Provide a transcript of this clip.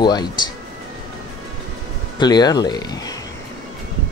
Quite clearly.